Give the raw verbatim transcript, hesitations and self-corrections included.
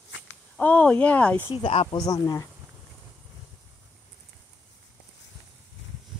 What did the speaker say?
Oh, yeah, I see the apples on there.